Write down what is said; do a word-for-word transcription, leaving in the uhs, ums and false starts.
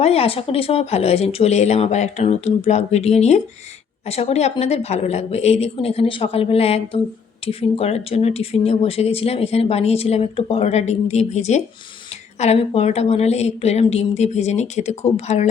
সবাই আশা করি সবাই ভালো আছেন। চলে এলাম আবার একটা নতুন ব্লগ ভিডিও নিয়ে। আশা করি আপনাদের ভালো লাগবে। এই দেখুন, এখানে সকালবেলা একদম টিফিন করার জন্য টিফিন নিয়ে বসে গেছিলাম। এখানে বানিয়েছিলাম একটু পরোটা ডিম দিয়ে ভেজে। আর আমি পরোটা বানালে একটু এরম ডিম দিয়ে ভেজে নিই, খেতে খুব ভালো।